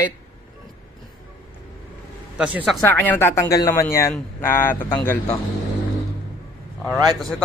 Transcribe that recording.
Tapos yung saksakan niya natatanggal naman yan. Natatanggal to. Alright, tapos ito.